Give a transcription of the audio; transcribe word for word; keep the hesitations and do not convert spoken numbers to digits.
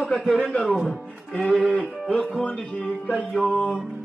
Katere engaro. Eh, okundi hikayo.